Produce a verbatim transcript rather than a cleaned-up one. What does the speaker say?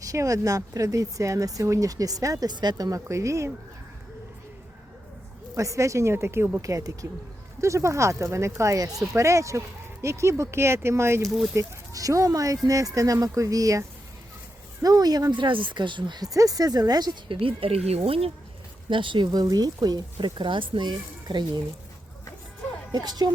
Ще одна традиція на сьогоднішнє свято, свято Маковії, освячення таких букетиків. Дуже багато виникає суперечок, які букети мають бути, що мають нести на Маковія. Ну, я вам зразу скажу, що це все залежить від регіонів нашої великої, прекрасної країни. Якщо